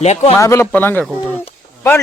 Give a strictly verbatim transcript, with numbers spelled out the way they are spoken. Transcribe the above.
મારે પેલો પલંગ હરખો કરો. પણ.